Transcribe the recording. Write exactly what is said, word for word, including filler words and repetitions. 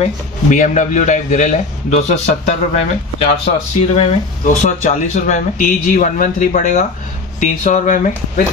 में B M W type grill है दो सौ सत्तर रुपए में, चार सौ अस्सी रुपए में, दो सौ चालीस रुपए में। T G one one three पड़ेगा तीन सौ रुपए में। विद।